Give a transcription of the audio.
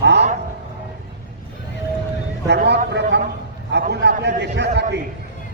आज सर्वात प्रथम आपण आपल्या देशासाठी.